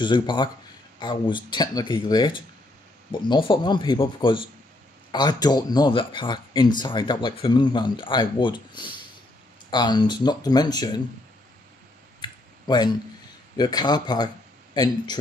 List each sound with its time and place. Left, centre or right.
0.0 s speech: centre
12.2 s clicking: centre
13.6 s speech: centre